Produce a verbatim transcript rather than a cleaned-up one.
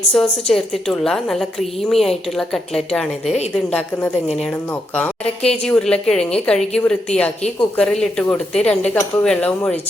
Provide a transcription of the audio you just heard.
Sauce ചേർത്തിട്ടുള്ള നല്ല creamy ആയിട്ടുള്ള കട്ട്ലറ്റാണിത്. ഇത് ഉണ്ടാക്കുന്നത് എങ്ങനെയാണെന്ന് നോക്കാം. അര കെ ജി ഉരുളക്കിഴങ്ങ് കഴുകി വൃത്തിയാക്കി കുക്കറിൽ ഇട്ട് കൊടുത്ത് രണ്ട് കപ്പ് വെള്ളവും ഒഴിച്ച്.